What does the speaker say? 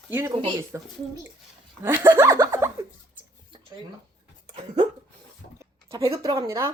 이윤이 거 거기 있어. 준비. 자, 배급 들어갑니다.